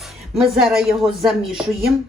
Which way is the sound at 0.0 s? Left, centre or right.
Centre.